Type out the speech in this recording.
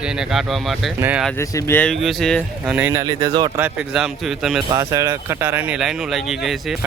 એને કાઢવા માટે. ને આ જેસીબી આવી ગયું છે અને એના લીધે જો ટ્રાફિક જામ થયું, તમે પાછળ ખટારાની લાઈનો લાગી ગઈ છે.